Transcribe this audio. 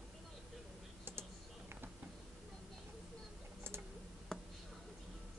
My name's number two. How do you